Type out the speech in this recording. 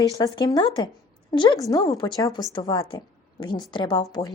Вийшла з кімнати, Джек знову почав пустувати. Він стрибав по